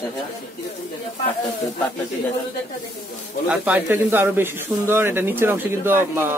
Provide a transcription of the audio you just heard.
আর পাড়টা কিন্তু আরো বেশি সুন্দর। এটা নিচের অংশে কিন্তু।